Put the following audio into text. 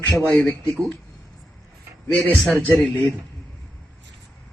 పక్షవాయు వ్యక్తికు వేరే సర్జరీ లేదు.